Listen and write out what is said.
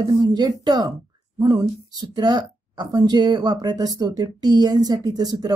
म्हणजे टर्म, म्हणून सूत्र आपण जे वापरत असतो ते TN साठीचं सूत्र.